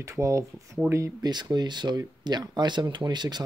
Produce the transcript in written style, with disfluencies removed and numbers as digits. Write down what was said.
1240 basically. So yeah, i7 2600.